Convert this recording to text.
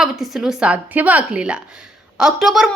ಪಾವತಿಸಲು ಸಾಧ್ಯವಾಗಲಿಲ್ಲ. ಅಕ್ಟೋಬರ್.